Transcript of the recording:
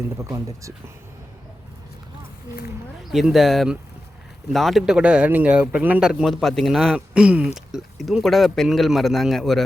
இந்த பக்கம் வந்துருச்சு. இந்த இந்த ஆட்டுக்கிட்ட கூட நீங்கள் ப்ரெக்னெண்ட்டாக இருக்கும்போது பார்த்தீங்கன்னா இதுவும் கூட பெண்கள் மாதிரி தாங்க. ஒரு.